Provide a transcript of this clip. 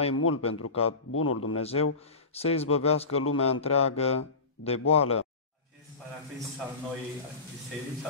Mai mult pentru ca bunul Dumnezeu să izbăvească lumea întreagă de boală. Acest paraclis al noii biserici,